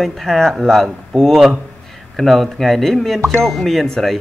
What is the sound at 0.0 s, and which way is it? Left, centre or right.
A man's voice, centre.